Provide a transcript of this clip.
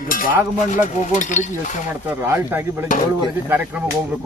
ಈಗ ಭಾಗಮಂಡಲಕ್ಕೆ ಹೋಗುವಂಥದಕ್ಕೆ ಯೋಚನೆ ಮಾಡ್ತಾರೆ. ಆಲ್ಟ್ ಆಗಿ ಬೆಳಗ್ಗೆ 7:30ಗೆ ಕಾರ್ಯಕ್ರಮಕ್ಕೆ ಹೋಗ್ಬೇಕು.